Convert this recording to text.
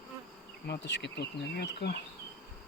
Маточки тут не видко.